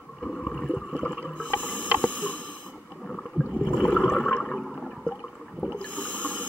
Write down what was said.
(no speech)